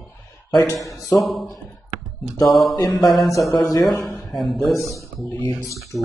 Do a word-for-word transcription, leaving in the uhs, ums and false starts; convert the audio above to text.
Right, so the imbalance occurs here and this leads to